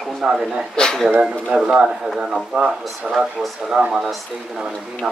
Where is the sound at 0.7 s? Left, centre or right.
Centre.